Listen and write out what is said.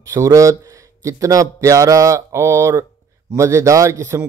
खूबसूरत, कितना प्यारा और मज़ेदार किस्म।